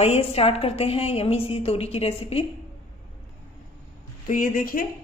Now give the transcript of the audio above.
आइए स्टार्ट करते हैं यमी सी तोरी की रेसिपी। तो ये देखिए,